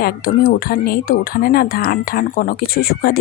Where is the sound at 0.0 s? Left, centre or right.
Left.